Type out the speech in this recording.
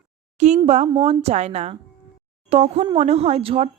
কিংবা মন চায় না। তখন মনে হয় ঝট।